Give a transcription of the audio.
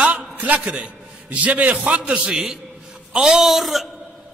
کلک دی، ژبه خوند شي اور.